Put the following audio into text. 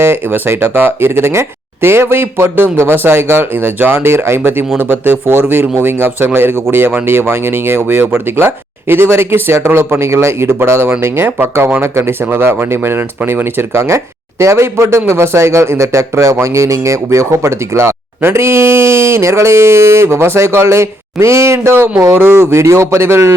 விவசாயிட்ட தான் இருக்குதுங்க. தேவைப்படும் விவசாயிகள் இந்த John Deere 5310 4 wheel moving ஆப்ஷனில் இருக்கக்கூடிய வண்டியை வாங்கி நீங்கள் உபயோகப்படுத்திக்கலாம். இது வரைக்கும் சேற்றளவு பணிகளில் ஈடுபடாத வண்டிங்க. பக்காவான கண்டிஷனில் தான் வண்டி மெயின்டெனன்ஸ் பண்ணி வச்சிருக்காங்க. தேவைப்படும் விவசாயிகள் இந்த டிராக்டரை வாங்கி நீங்கள் உபயோகப்படுத்திக்கலாம். நன்றி நேர்களே, விவசாயிகளே. மீண்டும் ஒரு வீடியோ பதிவில்.